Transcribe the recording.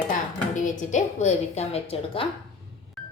കേട്ടോ. മൂടി വെച്ചിട്ട് വേവിക്കാൻ വെച്ചെടുക്കാം.